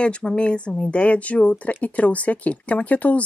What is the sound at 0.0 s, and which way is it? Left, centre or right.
Speech, left.